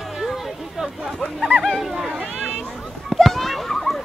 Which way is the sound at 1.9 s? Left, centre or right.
Centre.